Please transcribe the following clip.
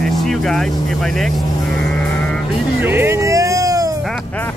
And see you guys in my next video.